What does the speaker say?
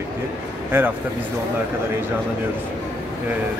Her hafta biz de onlar kadar heyecanlanıyoruz.